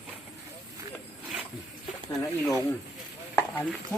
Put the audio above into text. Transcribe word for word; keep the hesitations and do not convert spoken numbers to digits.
นั่นแหละอีหลง อัน